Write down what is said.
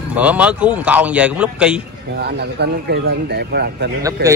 Bữa mới cứu một con về cũng Lucky. Anh là tên Lucky, tên đẹp quá, tên Lucky.